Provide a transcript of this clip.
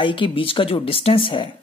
आई के बीच का जो डिस्टेंस है।